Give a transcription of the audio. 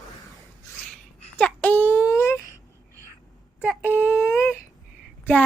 จะเอ จะเอ จ้